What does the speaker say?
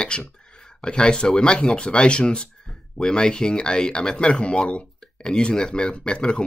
Action. Okay, so we're making observations, we're making a mathematical model, and using that mathematical